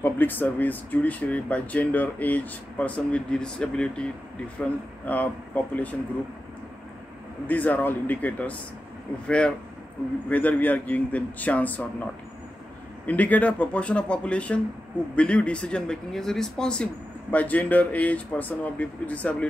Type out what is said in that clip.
Public service, judiciary by gender, age, person with disability, different population group. These are all indicators where whether we are giving them chance or not. Indicator proportion of population who believe decision making is responsive by gender, age, person of disability.